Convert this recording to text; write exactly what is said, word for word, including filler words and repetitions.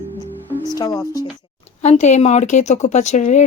Stove off చేసి అంతే, మామిడికాయ తొక్కు పచ్చడి.